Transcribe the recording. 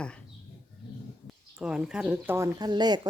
ก่อนขั้นตอนขั้นแรกก็